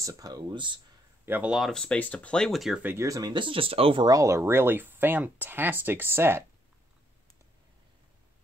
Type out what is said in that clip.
Suppose. You have a lot of space to play with your figures. I mean, this is just overall a really fantastic set.